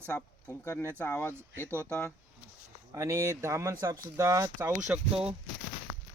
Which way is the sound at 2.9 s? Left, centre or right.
Right.